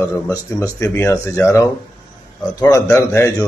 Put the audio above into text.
और मस्ती मस्ती अभी यहाँ से जा रहा हूँ और थोड़ा दर्द है जो।